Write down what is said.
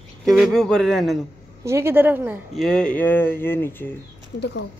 कि वे भी ऊपर रहने दो। ये किधर रखना है? ये नीचे। दिखाओ।